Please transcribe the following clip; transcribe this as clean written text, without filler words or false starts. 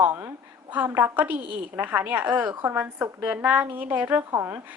ความรักก็ดีอีกนะคะเนี่ยคนวันศุกร์เดือนหน้านี้ในเรื่องของ